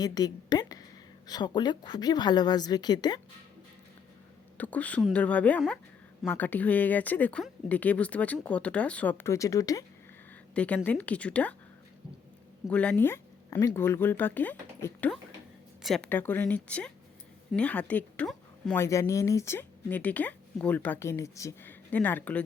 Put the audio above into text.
দেখবেন সকলে খুবই ভালোবাসবে খেতে। তো খুব সুন্দরভাবে আমার মাখাটি হয়ে গেছে। দেখুন, দেখেই বুঝতে পারছেন কতটা সফট হয়েছে ডোটি। তো এখান থেকে কিছুটা গোলা নিয়ে আমি গোল গোল পাকিয়ে একটু চ্যাপটা করে নিচ্ছি। নিয়ে হাতে একটু ময়দা নিয়ে নিচ্ছি, নিয়েটিকে গোল পাকিয়ে নিচ্ছি। দিয়ে নারকেলের।